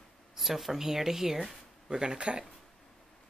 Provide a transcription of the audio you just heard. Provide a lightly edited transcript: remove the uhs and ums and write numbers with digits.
So from here to here, we're going to cut.